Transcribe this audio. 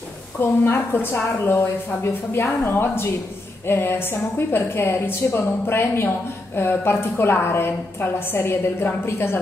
Con Marco Ciarlo e Fabio Fabiano oggi siamo qui perché ricevono un premio particolare tra la serie del Grand Prix.